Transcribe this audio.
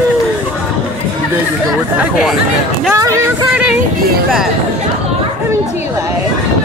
There you go, it's recording now. Now we're recording? Yeah. Bet. Coming to you live.